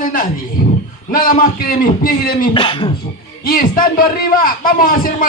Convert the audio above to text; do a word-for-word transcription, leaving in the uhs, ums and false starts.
De nadie, nada más que de mis pies y de mis manos. Y estando arriba, vamos a hacer.